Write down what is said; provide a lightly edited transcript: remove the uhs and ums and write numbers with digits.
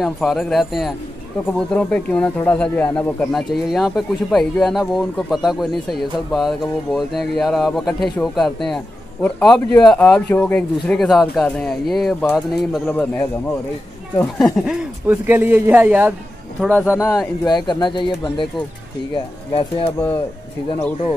हम फारग रहते हैं तो कबूतरों पे क्यों ना थोड़ा सा जो है ना वो करना चाहिए। यहाँ पे कुछ भाई जो है ना वो उनको पता कोई नहीं सही असल बात का, वो बोलते हैं कि यार आप इकट्ठे शौक करते हैं और अब जो है आप शौक एक दूसरे के साथ कर रहे हैं, ये बात नहीं मतलब हमें हज़म हो रही। तो उसके लिए यह है यार थोड़ा सा ना इंजॉय करना चाहिए बंदे को, ठीक है। वैसे अब सीज़न आउट हो।